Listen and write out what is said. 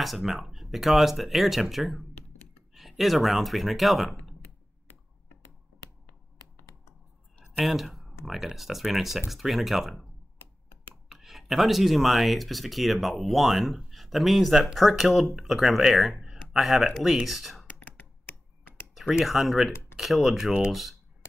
Massive amount, because the air temperature is around 300 Kelvin. And my goodness, that's 306, 300 Kelvin. If I'm just using my specific heat of about 1, that means that per kilogram of air, I have at least 300 kilojoules.